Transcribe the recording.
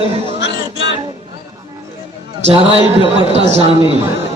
যারা এই ব্যাপারটা জানে।